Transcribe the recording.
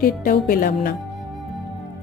টেরটাও পেলাম না।